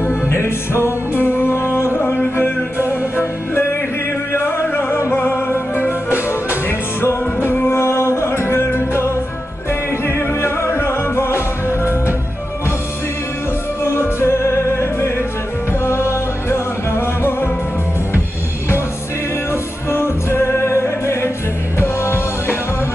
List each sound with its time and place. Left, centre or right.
0.8 s music: left
2.0 s music: left
5.1 s music: left
7.4 s music: left
7.8 s music: left
13.8 s music: left
14.3 s music: left
19.5 s music: left
21.7 s music: left